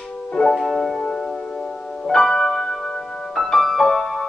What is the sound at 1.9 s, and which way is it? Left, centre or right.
Music, centre.